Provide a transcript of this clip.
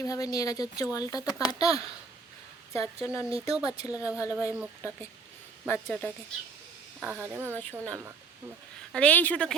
এইভাবে নিয়ে গেছে, চোয়ালটা তো কাটা, যার জন্য নিতেও পারছিল না ভালোভাবে মুখটাকে, বাচ্চাটাকে। আহারে মামা, সোনা মা। আর এই শুধু।